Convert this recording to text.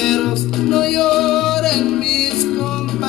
No lloren mis compañeros.